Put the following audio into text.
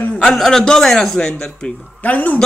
Allora, dove era Slender prima? Dal nulla.